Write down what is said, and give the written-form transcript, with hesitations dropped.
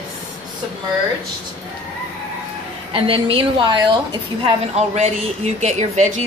Submerged. And then meanwhile, if you haven't already, you get your veggies.